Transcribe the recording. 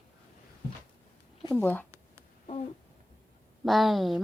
이건 뭐야? 말.